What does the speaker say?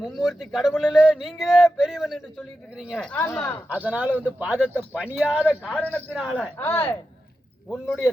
மும்மூர்த்தி கடவுளிலே நீங்களே பெரியவன் என்று சொல்லிட்டு இருக்கிறீங்க. அதனால வந்து பாதத்தை பணியாத காரணத்தினால உன்னுடைய.